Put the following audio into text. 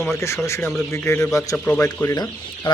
কাস্টমারকে সরাসরি আমরা বি গ্রেডের বাচ্চা প্রোভাইড করি না। আর